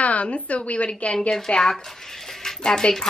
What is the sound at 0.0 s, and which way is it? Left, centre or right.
A woman's voice, left.